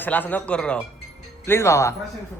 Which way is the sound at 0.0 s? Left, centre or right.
Centre.